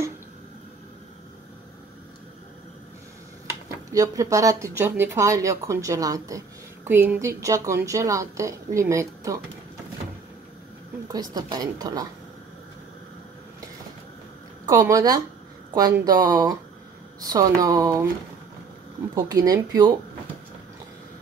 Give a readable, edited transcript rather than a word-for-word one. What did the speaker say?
Li ho preparati giorni fa e li ho congelate, quindi già congelate li metto in questa pentola. Comoda quando sono un pochino in più.